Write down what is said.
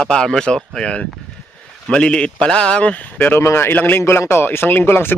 Farmers, oh. Ayan. Maliliit pa lang, pero mga ilang linggo lang to. Isang linggo lang siguro.